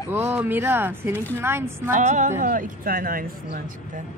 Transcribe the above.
Oo Mira, seninkinin aynısından çıktı. Aa, iki tane aynısından çıktı.